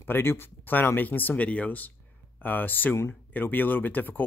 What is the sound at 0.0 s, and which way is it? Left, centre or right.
Speech, left.